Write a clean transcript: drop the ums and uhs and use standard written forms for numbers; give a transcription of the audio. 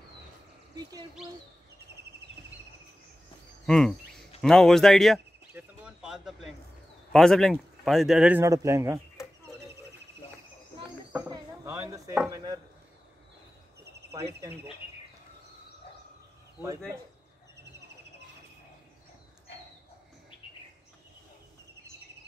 Be careful. Now what's the idea? Case number 1, pass the plank. Pass the plank. That is not a plank, huh? Now in the same manner, 5 can go. Who's next?